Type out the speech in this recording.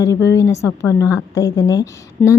ಕರಿಬೇವಿನ ಸೊಪ್ಪನ್ನು ಹಾಕ್ತಾ ಇದ್ದೇನೆ.